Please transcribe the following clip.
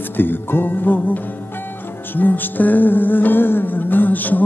Κόσμο στεναζόμαστε.